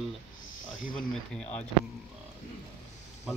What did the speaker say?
Heaven में थे, आज हम।